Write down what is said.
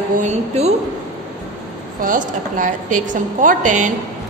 Going to first apply, take some cotton.